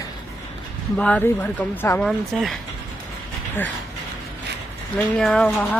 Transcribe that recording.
भारी भरकम सामान से। नहीं।